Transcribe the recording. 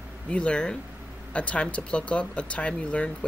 You learn, a time to pluck up, a time you learn.